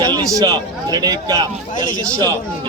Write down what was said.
4200 টাকা, 4200।